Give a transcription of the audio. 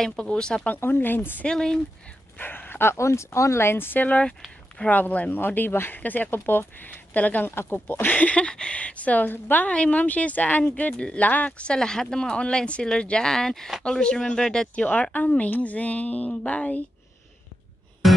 Yung pag-uusapang online selling, online seller problem. O, diba? Kasi ako po, talagang ako po. So, bye, Ma'am Shiza, and good luck sa lahat ng mga online seller dyan. Always remember that you are amazing. Bye!